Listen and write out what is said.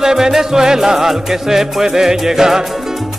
De Venezuela al que se puede llegar.